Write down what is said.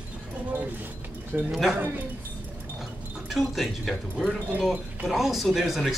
It's in the Now, Word. two things. You got the word of the Lord, but also there's an